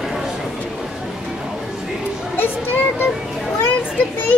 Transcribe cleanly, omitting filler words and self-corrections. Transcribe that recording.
Where's the baby?